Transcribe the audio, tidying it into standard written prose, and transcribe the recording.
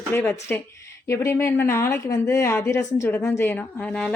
வச்சுட்டேன். எப்படியுமே நம்ம நாளைக்கு வந்து அதிரசம் சுட தான் செய்யணும். அதனால்.